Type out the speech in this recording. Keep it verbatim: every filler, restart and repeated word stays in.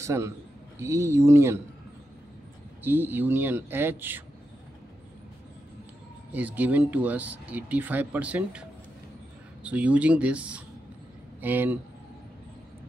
E union E union H is given to us eighty-five percent. So using this and.